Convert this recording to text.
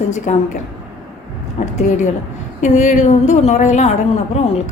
செஞ்சு காமிக்கிறேன் அடுத்த வீடியோவில். இது வந்து ஒரு நுரையெல்லாம் அடங்கின அப்புறம் உங்களுக்கு.